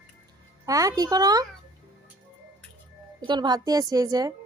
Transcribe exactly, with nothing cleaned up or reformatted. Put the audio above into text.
হ্যাঁ, কি করো? তোর ভাত নিয়েছি এই যে।